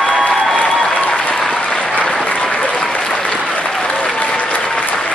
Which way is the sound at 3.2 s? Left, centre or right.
Left.